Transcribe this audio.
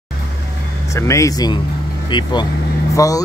It's amazing, people. Vote.